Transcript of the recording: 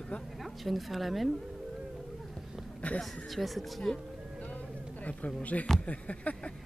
Tu vas nous faire la même? Tu vas sautiller? Après manger.